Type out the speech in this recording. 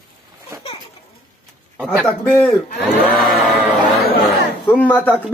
Atakbir. Thumma takbir.